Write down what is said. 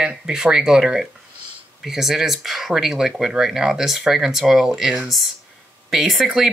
Before you glitter it, because it is pretty liquid right now. This fragrance oil is basically